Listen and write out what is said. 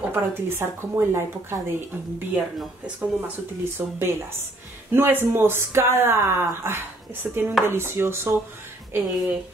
O para utilizar como en la época de invierno. Es cuando más utilizo velas. Nuez moscada. Ah, este tiene un delicioso